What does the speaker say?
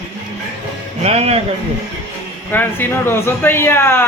ના ના, કરજો. ફ્રાન્સીનો ઢોસો તૈયાર.